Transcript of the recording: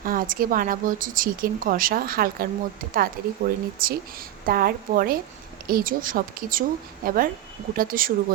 আজকে বানাবো হচ্ছে চিকেন কষা, হালকার মধ্যে তাড়াতাড়ি করে নিচ্ছি। তারপরে এই যে সব কিছু এবার গুটাতে শুরু।